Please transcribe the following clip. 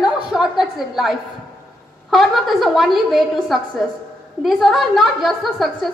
No shortcuts in life. Hard work is the only way to success. These are all not just the success.